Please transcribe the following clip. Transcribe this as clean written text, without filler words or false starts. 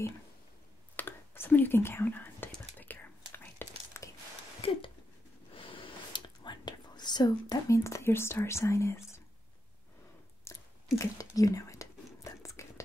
Someone you can count on type of figure, right? Okay, good. Wonderful. So that means that your star sign is good. You know it. That's good.